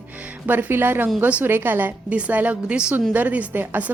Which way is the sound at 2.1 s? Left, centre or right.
Right.